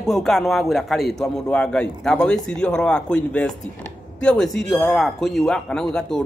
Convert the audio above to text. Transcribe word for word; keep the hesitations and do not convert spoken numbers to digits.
Hau kana nĩwagwĩra karĩtwa mũndũ wa Ngai, tamba wĩcirie ũhoro wa kũ-invest, tiga gwĩciria ũhoro wa kũnyua kana gwĩka tũũndũ.